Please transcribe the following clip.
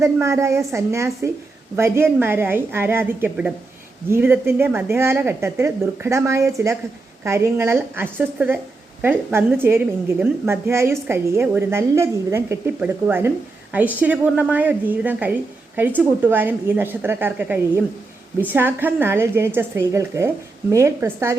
ന്മാരായ സന്യാസി വര്യന്മാരായി ആരാധിക്കപ്പെടും. ജീവിതത്തിന്റെ മധ്യകാലഘട്ടത്തിൽ ദുർഘടമായ ചില കാര്യങ്ങളാൽ അസ്വസ്ഥതകൾ വന്നു ചേരുമെങ്കിലും മധ്യായുസ് കഴിയെ ഒരു നല്ല ജീവിതം കെട്ടിപ്പടുക്കുവാനും ഐശ്വര്യപൂർണമായ ഒരു ജീവിതം കഴിച്ചുകൂട്ടുവാനും ഈ നക്ഷത്രക്കാർക്ക് കഴിയും. വിശാഖം നാളിൽ ജനിച്ച സ്ത്രീകൾക്ക് മേൽ.